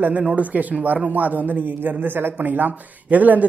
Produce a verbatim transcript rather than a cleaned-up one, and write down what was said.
Notification வரணுமோ அது வந்து நீங்கள் இங்கேருந்து செலக்ட் பண்ணிக்கலாம். எதுலேருந்து